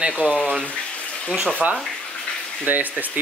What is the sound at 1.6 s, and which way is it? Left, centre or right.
Speech, right.